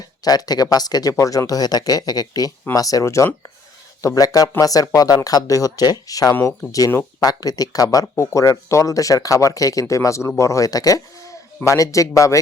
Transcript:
4 থেকে 5 কেজি পর্যন্ত হয়ে থাকে এক একটি মাছের ওজন। তো ব্ল্যাক কার্প মাছের প্রধান খাদ্যই হচ্ছে শামুক, ঝিনুক, প্রাকৃতিক খাবার। পুকুরের তলদেশের খাবার খেয়ে কিন্তু এই মাছগুলো বড় হয়ে থাকে। বাণিজ্যিকভাবে।